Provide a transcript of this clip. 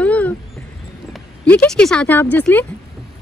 ये किसके साथ है आप जसलीन?